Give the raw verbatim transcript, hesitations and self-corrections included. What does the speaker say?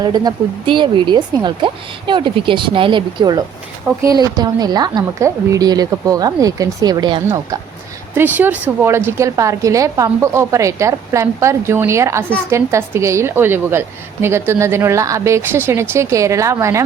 ഞങ്ങളിടുന്ന പുതിയ വീഡിയോസ് നിങ്ങൾക്ക് നോട്ടിഫിക്കേഷനായി ലഭിക്കുകയുള്ളൂ. ഓക്കെ, ലേറ്റ് ആവുന്നില്ല, നമുക്ക് വീഡിയോയിലേക്ക് പോകാം. വേക്കൻസി എവിടെയാണെന്ന് നോക്കാം. തൃശ്ശൂർ സുവോളജിക്കൽ പാർക്കിലെ pump operator, plumber, junior assistant തസ്തികയിൽ ഒഴിവുകൾ നികത്തുന്നതിനുള്ള അപേക്ഷ ക്ഷണിച്ച് കേരള വനം.